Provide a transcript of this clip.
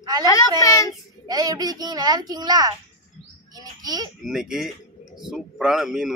Hello friends, எல்லாரும் எப்படி இருக்கீங்க? நல்லா இருக்கீங்களா? இன்னைக்கு சூப்பரான மீன்.